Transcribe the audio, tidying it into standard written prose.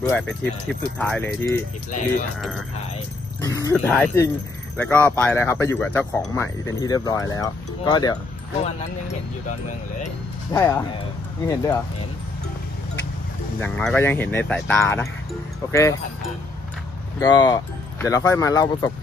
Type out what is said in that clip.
ด้วยเป็นทริปสุดท้ายเลยที่ ทริปแรก ที่ ก็ทริปสุดท้าย สุดท้ายจริง แล้วก็ไปแล้วครับไปอยู่กับเจ้าของใหม่เป็นที่เรียบร้อยแล้ว ก็เดี๋ยว เมื่อวันนั้นยังเห็นอยู่ดอนเมืองอยู่เลย ใช่เหรอ เออ ยังเห็นด้วยเหรอ เห็น อย่างน้อยก็ยังเห็นในสายตานะ โอเค ก็ผ่าน ก็เดี๋ยวเราค่อยมาเล่าประสบ